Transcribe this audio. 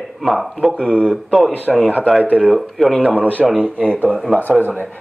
まあ、僕と一緒に働いてる4人の者後ろに、今それぞれ。